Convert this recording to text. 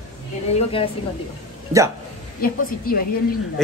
Le digo que haga stream contigo. Ya. Y es positiva, es bien linda.